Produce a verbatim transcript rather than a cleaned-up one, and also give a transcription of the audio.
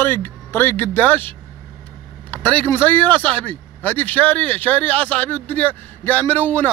طريق طريق قداش، طريق مزيره صاحبي، هذه في شارع شارع صاحبي والدنيا كاع مرونة.